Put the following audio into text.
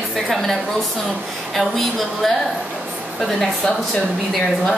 They're coming up real soon, and we would love for the Next Level Show to be there as well.